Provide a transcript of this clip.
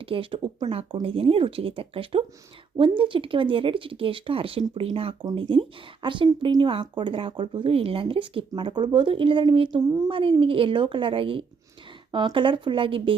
ಚಿಟಿಕೆಯಷ್ಟು ಉಪ್ಪನ್ನು ಹಾಕ್ಕೊಂಡಿದ್ದೀನಿ ರುಚಿಗೆ ತಕ್ಕಷ್ಟು. ಒಂದು ಚಿಟಿಕೆ, ಒಂದು 2 ಚಿಟಿಕೆಯಷ್ಟು ಅರಿಶಿನ ಪುಡಿನ ಹಾಕ್ಕೊಂಡಿದ್ದೀನಿ. ಅರಿಶಿನ ಪುಡಿ ನೀವು ಹಾಕ್ಕೊಡಿದ್ರೆ ಹಾಕ್ಕೊಳ್ಬೋದು, ಇಲ್ಲಾಂದರೆ ಸ್ಕಿಪ್ ಮಾಡ್ಕೊಳ್ಬೋದು. ಇಲ್ಲಾಂದರೆ ನಿಮಗೆ ತುಂಬಾ ನಿಮಗೆ ಯೆಲ್ಲೋ ಕಲರಾಗಿ ಕಲರ್ಫುಲ್ಲಾಗಿ.